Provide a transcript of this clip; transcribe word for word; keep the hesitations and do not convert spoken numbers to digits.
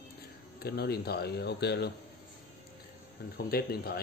Kết nối điện thoại ok luôn. Mình không test điện thoại.